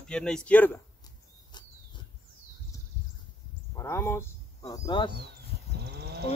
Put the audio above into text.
Pierna izquierda. Paramos, para atrás.